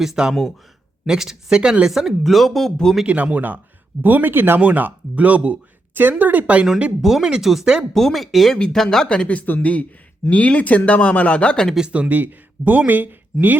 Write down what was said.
చూపిస్తాము. Next second lesson, globe భూమికి నమూనా. భూమికి నమూనా గ్లోబు. చంద్రుడిపై నుండి భూమిని చూస్తే భూమి ఏ విధంగా కనిపిస్తుంది? నీలి చందమామలాగా కనిపిస్తుంది. భూమి నీలి.